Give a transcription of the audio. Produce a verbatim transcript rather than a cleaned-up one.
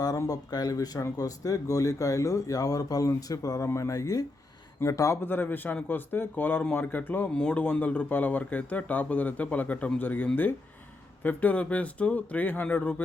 ప్రారంభ కాయల విషయానికి వస్తే గోలీకాయలు యాభై రూపాయల నుంచి ప్రారంభమైనాయి. ఇంకా టాప్ ధర విషయానికి వస్తే కోలార్ మార్కెట్లో మూడు వందల రూపాయల వరకు అయితే టాప్ ధర అయితే పలకటం జరిగింది. Fifty rupees to three hundred rupees.